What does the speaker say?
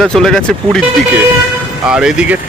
চলে গেছে পুরীর দিকে, আর এদিকে।